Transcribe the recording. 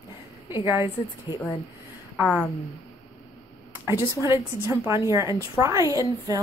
Hey guys, it's Caitlin. I just wanted to jump on here and try and film.